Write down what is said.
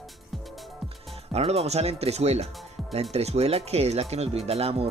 Ahora nos vamos a la entresuela. La entresuela, que es la que nos brinda la